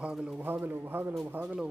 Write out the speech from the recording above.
भाग लो भाग लो भाग लो भाग लो।